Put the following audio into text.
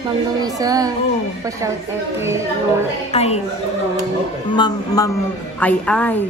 Ma'am Luisa, pa-shout out kay Ay, Ma'am Ay Ay.